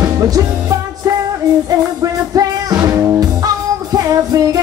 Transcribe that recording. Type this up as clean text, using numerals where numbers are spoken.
My jukebox sound is everything. All the cats big.